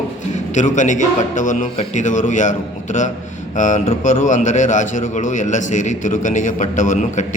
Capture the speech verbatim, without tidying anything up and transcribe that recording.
ತಿರುಕನಿಗೆ ಪಟ್ಟವನ್ನು ಕಟ್ಟಿದವರು ಯಾರು? ಉತ್ತರ, ನೃಪರು ಅಂದರೆ ರಾಜರುಗಳು ಎಲ್ಲ ಸೇರಿ ತಿರುಕನಿಗೆ ಪಟ್ಟವನ್ನು ಕಟ್ಟಿ.